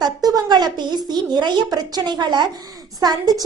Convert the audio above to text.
தத்துவங்களை பேசி நிறைய பிரச்சனைகளை சந்திச்சு.